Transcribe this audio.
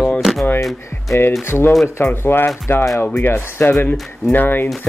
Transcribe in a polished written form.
Long time, and it's lowest on its last dial. We got 7, 9,